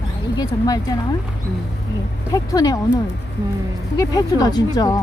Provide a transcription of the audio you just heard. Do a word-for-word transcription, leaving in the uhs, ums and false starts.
아, 이게 정말 있잖아. 음. 이게 팩트네 오늘. 음. 그게 팩트다 진짜.